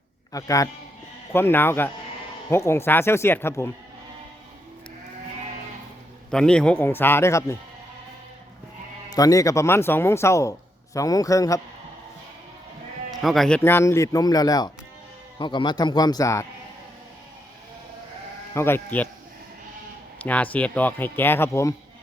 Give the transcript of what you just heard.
อากาศความหนาวก็6องศาเซลเซียสครับผม ตอนนี้6องศาได้ครับนี่ ตอนนี้ก็ประมาณ2โมงเช้า2โมงครึ่งครับ เราก็เฮ็ดงานรีดนมแล้วแล้ว เราก็มาทำความสะอาด เราก็เก็บ หญ้าเศษออกให้แกครับผม